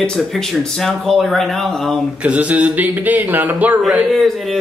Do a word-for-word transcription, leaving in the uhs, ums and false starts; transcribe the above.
Get to the picture and sound quality right now. Um, Because this is a D V D, not a Blu-ray. It is, it